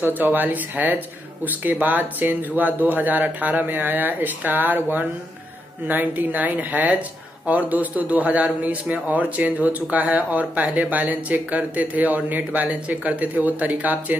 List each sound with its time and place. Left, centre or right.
0.0 s speech: right